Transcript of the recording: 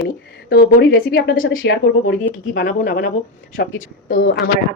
তো বড়ির রেসিপি আপনাদের সাথে শেয়ার করবো, বড়ি দিয়ে কী কী বানাবো না বানাবো সব কিছু। তো আমার।